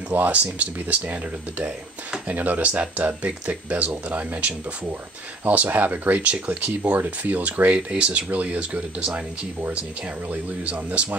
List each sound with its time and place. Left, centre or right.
0.1 s speech: right
2.2 s speech: right
10.3 s speech: right